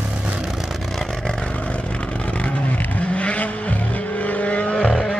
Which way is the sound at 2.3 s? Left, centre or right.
Left.